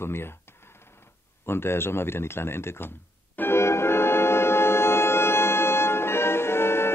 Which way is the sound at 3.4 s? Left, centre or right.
Left.